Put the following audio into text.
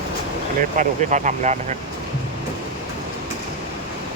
อันนี้ปลาดุกที่เขาทำแล้วนะฮะ